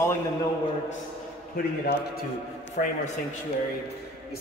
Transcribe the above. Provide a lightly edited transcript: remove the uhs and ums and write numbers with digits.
Installing the millworks, putting it up to frame our sanctuary.